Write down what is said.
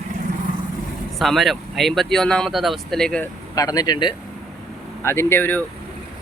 സമരം 51-ാമത്തെ ദിവസത്തിലേക്ക് കടന്നിട്ടുണ്ട്. അതിന്റെ ഒരു